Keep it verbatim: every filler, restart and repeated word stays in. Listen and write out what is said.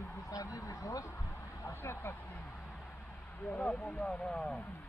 Barierul jos, așa ca și Bravo, Lara!